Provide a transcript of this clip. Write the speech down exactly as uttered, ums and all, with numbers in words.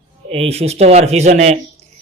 এই সুস্থ হওয়ার পিছনে।